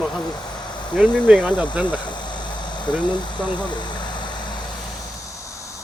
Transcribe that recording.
한 열 몇 명이 앉아도 된다. 그러는 장소네.